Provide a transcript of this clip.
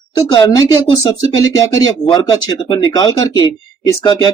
तो करना क्या आपको सबसे पहले क्या करिए, आप वर्ग का क्षेत्रफल निकाल करके इसका क्या